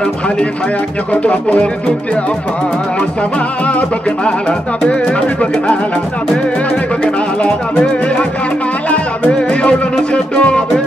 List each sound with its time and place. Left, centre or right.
1.1 s music: left
3.6 s speech: left
7.0 s music: centre